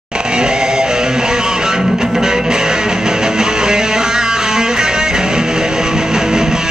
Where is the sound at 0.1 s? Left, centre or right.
Right.